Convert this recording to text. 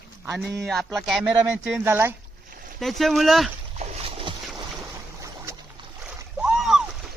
आणि आपला cameraman change झालाय, त्याच्यामुळं.